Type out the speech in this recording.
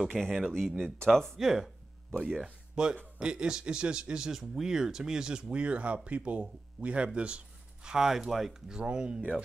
Can't handle eating it tough. Yeah. But yeah. But it's just weird. To me, it's just weird how people, we have this hive like drone.